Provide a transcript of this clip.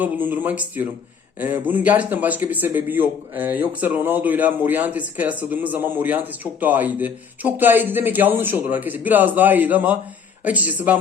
Bulundurmak istiyorum. Bunun gerçekten başka bir sebebi yok. Yoksa Ronaldo ile Morientes'i kıyasladığımız zaman Morientes çok daha iyiydi. Çok daha iyiydi demek yanlış olur arkadaşlar. Biraz daha iyiydi ama açıkçası ben